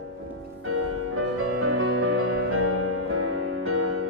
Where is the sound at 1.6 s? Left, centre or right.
Right.